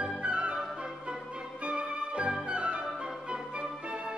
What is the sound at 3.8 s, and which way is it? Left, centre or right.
Organ, right.